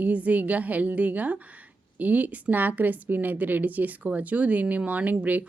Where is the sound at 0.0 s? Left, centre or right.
Right.